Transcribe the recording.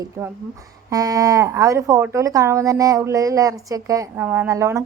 അപ്പം ആ ഒരു ഫോട്ടോയിൽ കാണുമ്പോൾ തന്നെ ഉള്ളിലുള്ള ഇറച്ചിയൊക്കെ നല്ലോണം.